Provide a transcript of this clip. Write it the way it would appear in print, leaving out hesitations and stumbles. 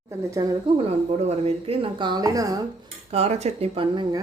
அந்த சேனலுக்கு உங்களை அன்போடு வரவேற்கிறேன். நான் காலையில் கார சட்னி பண்ணேங்க.